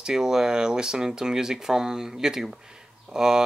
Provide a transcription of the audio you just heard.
Still listening to music from YouTube.